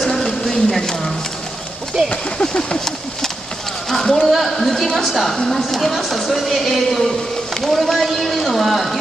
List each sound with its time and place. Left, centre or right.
0.2 s a sound: centre
2.0 s speech: left
3.9 s speech: centre